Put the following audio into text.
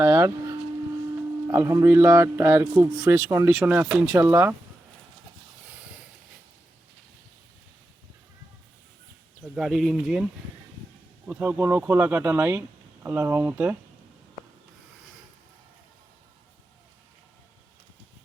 Tyre আলহামদুলিল্লাহ, tyre খুব fresh কন্ডিশনে আছে ইনশাল্লাহ। গাড়ির ইঞ্জিন কোথাও কোনো খোলা কাটা নাই আল্লাহর রহমতে।